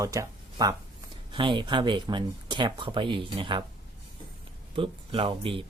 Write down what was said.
จะปรับ ให้ผ้าเบรกมันแคบเข้าไปอีกนะครับ ปุ๊บเราบีบ